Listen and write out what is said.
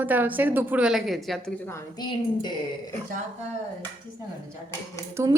সে দুপুরবেলা খেয়েছি, আর তো কিছু খাওনি। 3টে। চা খাচ্ছিস না কেন? চাটা তুমি।